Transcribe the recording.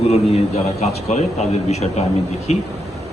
নিয়ে যারা কাজ করে তাদের বিষয়টা আমি দেখি।